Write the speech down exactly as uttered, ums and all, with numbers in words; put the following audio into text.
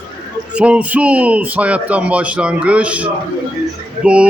Sonsuz hayattan başlangıç, doğum.